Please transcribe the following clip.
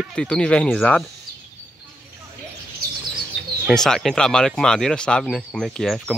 Tem tudo invernizado. Quem trabalha com madeira sabe, né? Como é que é. Fica